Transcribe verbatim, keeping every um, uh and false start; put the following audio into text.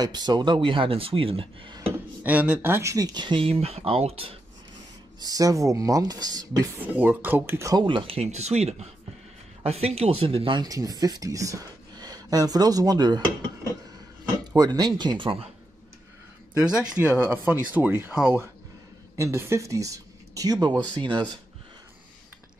Soda we had in Sweden. And it actually came out several months before Coca-Cola came to Sweden. I think it was in the nineteen fifties. And for those who wonder where the name came from, there's actually a, a funny story how in the fifties, Cuba was seen as